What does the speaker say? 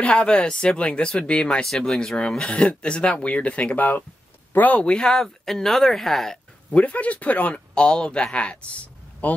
Have a sibling, this would be my sibling's room. Isn't that weird to think about? Bro, we have another hat. What if I just put on all of the hats? Oh.